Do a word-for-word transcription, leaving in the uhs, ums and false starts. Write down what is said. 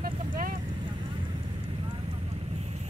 Come back.